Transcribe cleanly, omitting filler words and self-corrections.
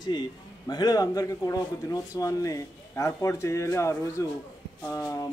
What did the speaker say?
మహిళలందరికీ కూడా ఒక దినోత్సవాన్ని ఏర్పాటు చేయాలి. ఆ రోజు.